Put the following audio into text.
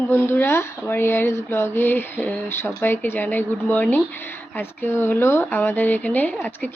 বন্ধুরা, আমার এআরএস ব্লগে সবাইকে জানাই গুড মর্নিং। আজকে হলো আমাদের এখানে আজকে।